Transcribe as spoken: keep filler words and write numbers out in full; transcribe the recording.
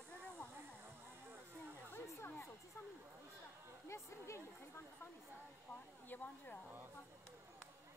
这在网上买的，现在可以试啊，手机上面也可以试啊，你看实体店也可以帮他帮你试。帮也帮治啊。